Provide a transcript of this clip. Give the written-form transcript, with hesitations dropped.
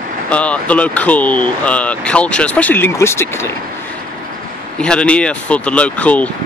The local culture, especially linguistically. He had an ear for the local